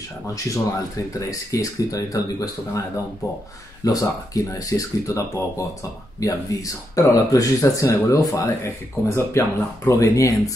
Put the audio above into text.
Cioè, non ci sono altri interessi. Chi è iscritto all'interno di questo canale da un po' lo sa, chi non si è iscritto da poco, insomma, vi avviso. Però la precisazione che volevo fare è che, come sappiamo, la provenienza